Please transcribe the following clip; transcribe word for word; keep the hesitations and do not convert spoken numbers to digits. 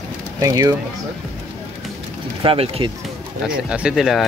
Thank you. Travel kit. Hacete la.